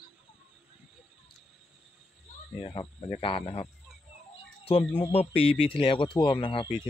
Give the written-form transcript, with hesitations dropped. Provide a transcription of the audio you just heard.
นี่นะครับบรรยากาศนะครับ ท่วมเมื่อปีที่แล้วก็ท่วมนะครับปีที่